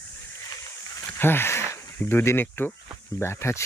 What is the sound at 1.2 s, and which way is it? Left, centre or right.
Speech, centre.